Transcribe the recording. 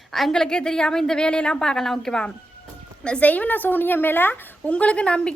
எங்களுக்கே தெரியாமல் இந்த வேலையெல்லாம் பார்க்கலாம், ஓகேவா? இந்த செய்வின சூனியம் மேலே உங்களுக்கு நம்பிக்கை.